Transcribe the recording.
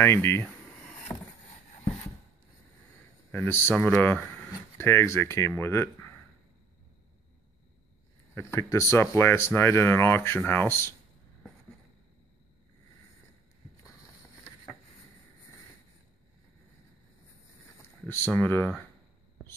90. And this is some of the tags that came with it. I picked this up last night in an auction house. There's some of the